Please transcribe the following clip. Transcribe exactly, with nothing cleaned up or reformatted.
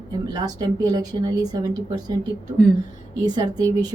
Last M P election ಅಲ್ಲಿ seventy percent ಇತ್ತು. ಹ್ಮ್. ಈ ಸರ್ತಿ ವಿ.